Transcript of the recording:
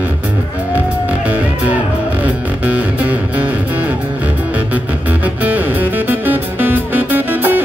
(no speech)